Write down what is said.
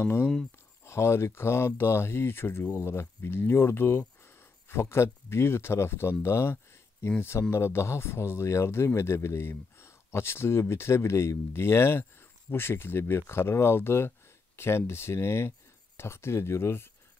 Harika dahi çocuğu olarak biliniyordu. Fakat bir taraftan da insanlara daha fazla yardım edebileyim, açlığı bitirebileyim diye bu şekilde bir karar aldı. Kendisini takdir ediyoruz.